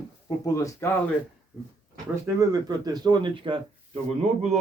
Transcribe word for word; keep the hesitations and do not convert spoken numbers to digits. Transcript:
Пополоскали, простелили проти сонечка, то воно було.